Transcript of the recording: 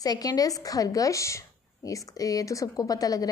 Second is खरगोश, ये तो सबको पता लग रहा।